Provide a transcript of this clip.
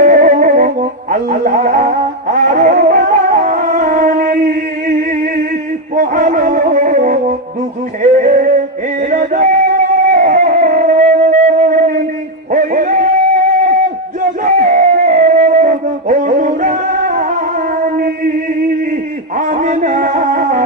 আল্লাহ আরো বাণী পোহালো দুঃখে রজনী হইল জগৎ অনুরানী আমিনা।